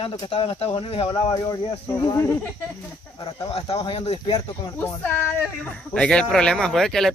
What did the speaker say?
Que estaba en Estados Unidos y hablaba yo y eso, vale. Ahora estaba soñando despierto con el... Es que el problema fue que le